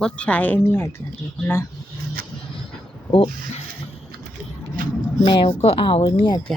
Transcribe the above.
ก็ใช้ไอ้เนี่ยจ้ะเดี๋ยวนะ โอ้ แมวก็เอาไอ้เนี่ยจ้ะ